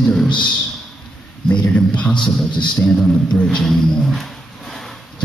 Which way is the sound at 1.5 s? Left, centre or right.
Left.